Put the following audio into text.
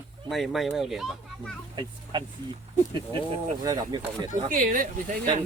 ไม่ไวโอเลตป่ะ 1,400 โอ้ระดับนี้ของเด็ด โอเคเลยเอาไปใช้งาน